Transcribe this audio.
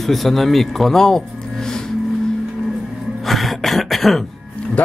Підписуйся на мій канал.